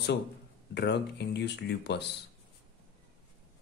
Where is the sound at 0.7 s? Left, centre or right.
Left.